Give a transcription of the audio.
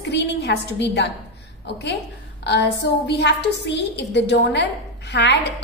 Screening has to be done. Okay, so we have to see if the donor had